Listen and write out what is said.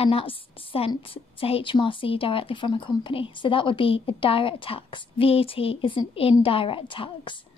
And that's sent to HMRC directly from a company. So that would be a direct tax. VAT is an indirect tax.